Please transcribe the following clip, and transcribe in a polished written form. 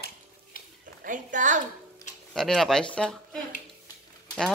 맛있다. 나린아 맛있어? 응. 자.